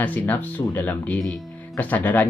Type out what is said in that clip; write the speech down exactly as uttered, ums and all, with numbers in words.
Nafsu dalam diri, kesadaran.